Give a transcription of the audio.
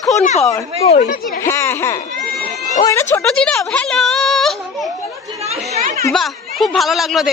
ক্ষণ পর কই? হ্যাঁ হ্যাঁ, ও এটা ছোট জিরাফ। হ্যালো, বাহ, খুব ভালো লাগলো।